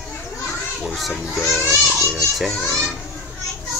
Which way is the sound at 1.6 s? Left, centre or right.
Left.